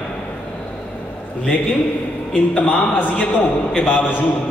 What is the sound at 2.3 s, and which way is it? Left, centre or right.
A man's voice, centre.